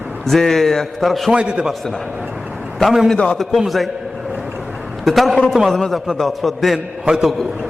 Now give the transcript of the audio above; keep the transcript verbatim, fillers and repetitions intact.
যে তারা সময় দিতে পারছে না, তা আমি এমনি দাওয়াতে কম যাই, তারপরেও তো মাঝে মাঝে আপনার দাওয়াত ফাওয়াত দেন হয়তো।